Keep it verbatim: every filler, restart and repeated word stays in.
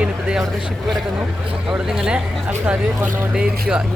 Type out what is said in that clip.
ഇനിയിപ്പോൾ ദേ അവിടുത്തെ ഷിപ്പ് കിടക്കുന്നു. അവിടെ നിന്ന് ഇങ്ങനെ ആൾക്കാർ വന്നുകൊണ്ടേയിരിക്കുക.